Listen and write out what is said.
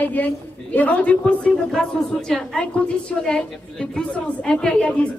Est rendu possible grâce au soutien inconditionnel des puissances impérialistes.